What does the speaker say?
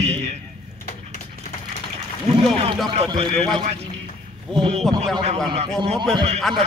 Iye. Wun jo mudok pa delo wac bur wabiweko gulwano kun mo peke. An.